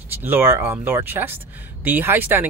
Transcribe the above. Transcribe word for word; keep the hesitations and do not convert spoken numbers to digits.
lower, um, lower chest. The high standing